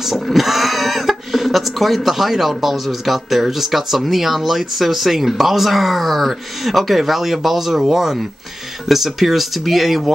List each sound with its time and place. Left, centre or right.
0.0 s speech: centre